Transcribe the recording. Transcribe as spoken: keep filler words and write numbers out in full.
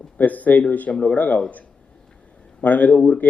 Pesticide విషయంలో కూడా కావచ్చు. మనం ఏదో ఊరికే.